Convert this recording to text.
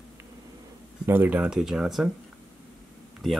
Another Dontae Johnson.